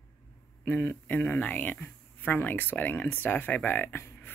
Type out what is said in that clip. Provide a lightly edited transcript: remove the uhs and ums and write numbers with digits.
In the night from like sweating and stuff, I bet.